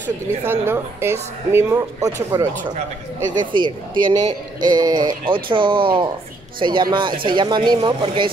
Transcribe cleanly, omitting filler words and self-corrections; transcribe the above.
Utilizando es MIMO 8x8, es decir, tiene 8, se llama MIMO porque es